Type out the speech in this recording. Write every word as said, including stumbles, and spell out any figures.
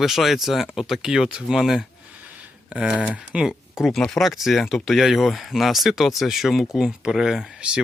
Лишається отакий от в мене е, ну, крупна фракція, тобто я його на сито, це що муку пересів.